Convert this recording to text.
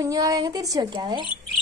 കുഞ്ഞുവാവ അങ്ങ് തിരിച്ചു വെക്കാവേ.